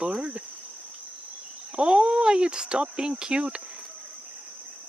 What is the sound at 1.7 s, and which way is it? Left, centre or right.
Speech, right.